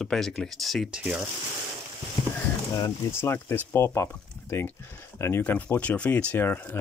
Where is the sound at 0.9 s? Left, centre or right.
Centre.